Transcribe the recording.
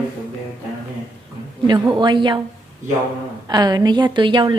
Nws hu ua Yau. Nws yog tus yau.